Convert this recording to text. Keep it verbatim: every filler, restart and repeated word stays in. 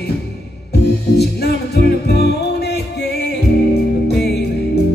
나만 돌려보낼게, baby.